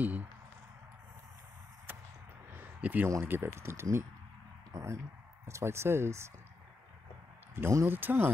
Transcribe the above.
If you don't want to give everything to me. All right? That's why it says, if you don't know the time.